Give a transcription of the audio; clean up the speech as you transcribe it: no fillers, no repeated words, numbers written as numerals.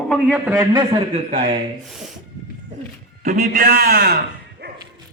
मग यात रडण्यासारखं काय? तुम्ही त्या.